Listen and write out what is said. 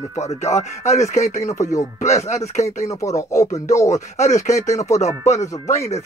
Father God. I just can't thank you for your blessing. I just can't thank you for the open doors. I just can't thank you for the abundance of rain that's